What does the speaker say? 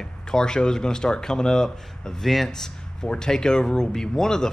Car shows are going to start coming up, events. Ford Takeover will be one of the